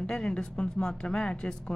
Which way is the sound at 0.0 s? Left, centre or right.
Centre.